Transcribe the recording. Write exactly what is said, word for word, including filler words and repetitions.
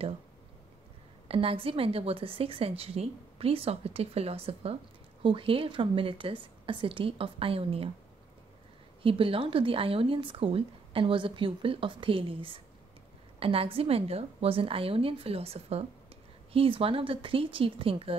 Anaximander was a sixth century pre-Socratic philosopher who hailed from Miletus, a city of Ionia. He belonged to the Ionian school and was a pupil of Thales. Anaximander was an Ionian philosopher. He is one of the three chief thinkers.